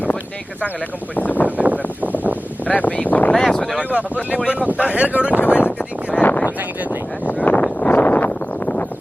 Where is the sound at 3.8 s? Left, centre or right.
Right.